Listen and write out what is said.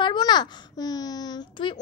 পারবো না, তুই।